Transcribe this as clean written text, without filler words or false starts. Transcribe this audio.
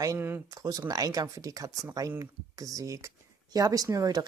Größeren Eingang für die Katzen reingesägt. Hier habe ich es mir mal wieder